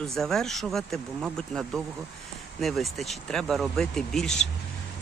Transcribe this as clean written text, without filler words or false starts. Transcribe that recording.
Завершувати, бо, мабуть, надовго не вистачить. Треба робити більш.